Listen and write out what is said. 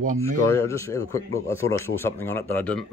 One there. Sorry, I'll just have a quick look. I thought I saw something on it, but I didn't.